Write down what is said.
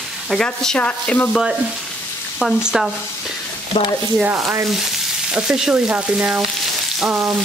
I got the shot in my butt. Fun stuff. But yeah, I'm officially happy now.